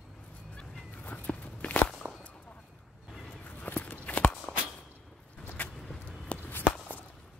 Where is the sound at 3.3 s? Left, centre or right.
Left.